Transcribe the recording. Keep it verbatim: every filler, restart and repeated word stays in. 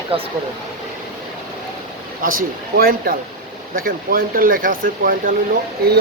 কাজ করে। আসি পয়েন্টাল, দেখেন পয়েন্টাল লেখা আছে। পয়েন্টাল হলো এই।